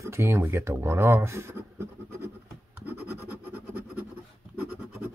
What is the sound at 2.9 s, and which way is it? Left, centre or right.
Scratch, right.